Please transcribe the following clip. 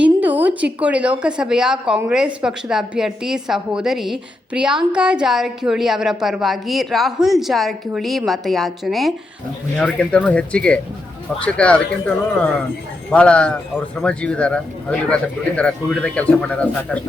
ಇಂದು ಚಿಕ್ಕೋಡಿ ಲೋಕಸಭೆಯ ಕಾಂಗ್ರೆಸ್ ಪಕ್ಷದ ಅಭ್ಯರ್ಥಿ ಸಹೋದರಿ ಪ್ರಿಯಾಂಕಾ ಜಾರಕಿಹೊಳಿ ಅವರ ಪರವಾಗಿ ರಾಹುಲ್ ಜಾರಕಿಹೊಳಿ ಮತಯಾಚನೆ. ಮನೆಯವ್ರಿಗಿಂತನೂ ಹೆಚ್ಚಿಗೆ ಪಕ್ಷಕ್ಕೆ ಅದಕ್ಕಿಂತನೂ ಭಾಳ ಅವ್ರ ಶ್ರಮ ಜೀವಿದಾರ, ಹಗಲು ರಾತ್ರಿ ದುಡಿತಾರ, ಕೋವಿಡ್ದಾಗ ಕೆಲಸ ಮಾಡ್ಯಾರ ಸಾಕಷ್ಟು.